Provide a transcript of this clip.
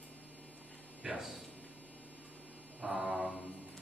Yes.